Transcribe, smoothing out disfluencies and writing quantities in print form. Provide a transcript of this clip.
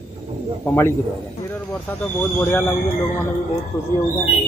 ସମ୍ଭାଳିକି ରହିବା। ଆଜିର ବର୍ଷା ତ ବହୁତ ବଢ଼ିଆ ଲାଗୁଛେ, ଲୋକମାନେ ବି ବହୁତ ଖୁସି ହଉଛନ୍।